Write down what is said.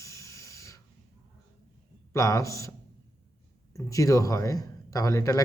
Plus 0 হয়, তাহলে এটা।